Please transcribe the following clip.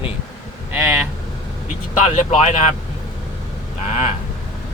นี่แอร์ ดิจิตอลเรียบร้อยนะครับ